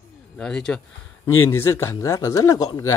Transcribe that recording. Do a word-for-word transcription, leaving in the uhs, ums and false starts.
Đấy, thấy chưa? Nhìn thì rất cảm giác là rất là gọn gàng.